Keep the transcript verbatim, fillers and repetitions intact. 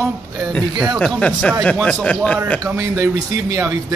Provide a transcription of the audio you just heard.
Uh, Miguel, come inside. You want some water? Come in. They receive me as if